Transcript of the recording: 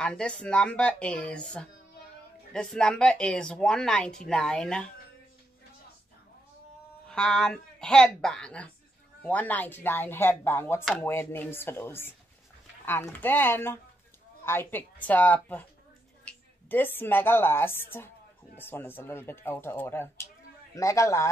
And this number is 199 headbang. 199 headbang. What's some weird names for those? And then I picked up this Megalast. This one is a little bit out of order. Megalast.